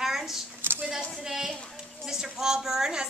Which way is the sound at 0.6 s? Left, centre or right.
Right.